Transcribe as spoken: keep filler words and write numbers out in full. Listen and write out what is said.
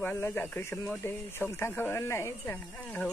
Wala ja·ku simode songtangko on·aija.